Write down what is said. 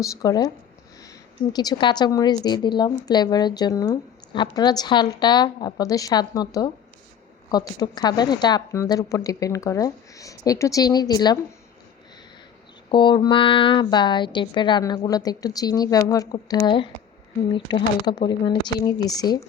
করে। আমি কিছু কাঁচামরিচ দিয়ে দিলাম ফ্লেভারের জন্য। আপনারা ঝালটা আপনাদের স্বাদ মতো কতটুকু খাবেন এটা আপনাদের উপর ডিপেন্ড করে। একটু চিনি দিলাম। কোরমা বা এই টাইপের রান্নাগুলোতে একটু চিনি ব্যবহার করতে হয়। আমি একটু হালকা পরিমাণে চিনি দিছি।